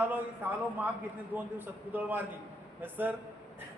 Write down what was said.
आलो, इथं आलो, माप घेतली, 2 दिवसात कुदळ मारली. सर.